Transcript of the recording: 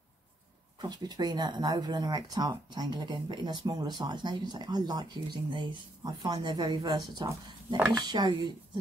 Cross between an oval and a rectangle again, but in a smaller size. Now you can say, I like using these. I find they're very versatile. Let me show you the